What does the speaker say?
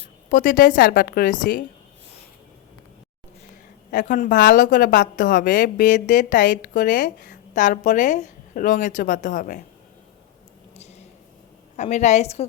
প্রতিটাই চার পাট করেছি। এখন ভালো করে বাঁধতে হবে, বেঁধে টাইট করে তারপরে রঙে চোবাতে হবে। আমি রাইস।